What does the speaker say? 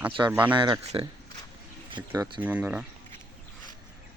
আচার বানায় রাখছে, দেখতে পাচ্ছেন বন্ধুরা।